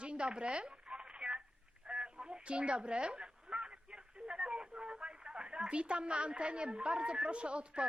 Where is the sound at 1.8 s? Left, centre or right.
Right.